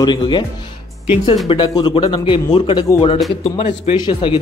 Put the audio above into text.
ಫ್ಲೋರಿಂಗ್ಗೆ king size bed ಹಾಕಿದ್ರು ಕೂಡ ನಮಗೆ ಮೂರು ಕಡೆಗೂ ಓಡಾಡೋಕ್ಕೆ ತುಂಬಾನೇ ಸ್ಪೇಷಿಯಸ್ ಆಗಿದೆ.